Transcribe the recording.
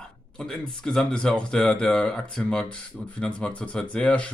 Und insgesamt ist ja auch der Aktienmarkt und Finanzmarkt zurzeit sehr schwer.